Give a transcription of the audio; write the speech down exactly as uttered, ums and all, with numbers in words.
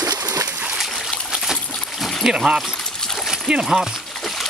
Get him, Hops. Get him, Hops.